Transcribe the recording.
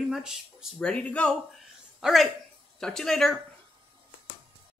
Much ready to go. All right, talk to you later.